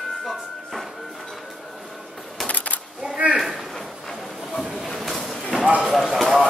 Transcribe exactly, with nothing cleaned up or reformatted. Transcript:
Ubi!